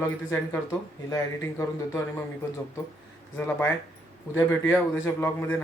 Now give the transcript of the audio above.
Blog इथे send करतो, हिला एडिटिंग करून देतो आणि मग मी पण झोपतो. चला बाय, उद्या भेटूया उद्याच्या ब्लॉगमध्ये.